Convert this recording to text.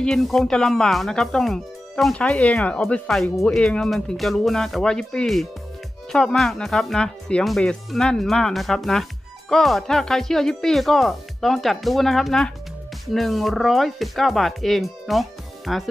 ยินคงจะลำบากนะครับ ต้องใช้เองอ่ะเอาไปใส่หูเองมันถึงจะรู้นะ แต่ว่ายิปปี้ ชอบมากนะครับนะ เสียงเบสแน่นมากนะครับนะ ก็ถ้าใครเชื่อยิปปี้ก็ลองจัดดูนะครับนะ119 บาทเองเนาะหาซื้อ